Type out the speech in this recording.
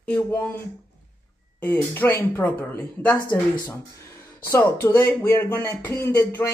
It won't drain properly. That's the reason. So today we are gonna clean the drain.